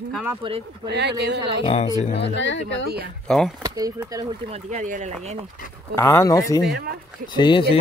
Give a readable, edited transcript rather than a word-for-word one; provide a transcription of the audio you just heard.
Cama, por eso le dice a la Jenny que disfrute los últimos días. ¿Cómo? Que disfrute los últimos días, dígale a la Jenny. Ah, no, sí. Sí.